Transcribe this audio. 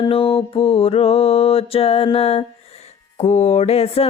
ಪುರೋಚನ ಕೋಡೆ.